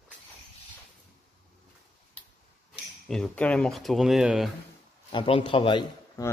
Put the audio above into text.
Ils ont carrément retourné un plan de travail.